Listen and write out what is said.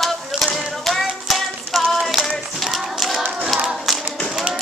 Up the little worms and spiders.